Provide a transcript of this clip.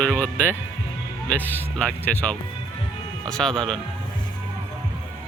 এর মধ্যে বেশ লাগছে সব, অসাধারণ।